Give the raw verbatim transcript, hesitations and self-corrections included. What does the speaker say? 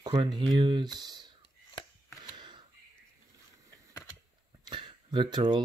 Quinn Hughes, Victor.